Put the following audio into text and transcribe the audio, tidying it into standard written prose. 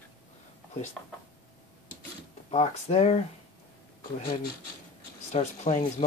Place the box there. Go ahead and starts playing his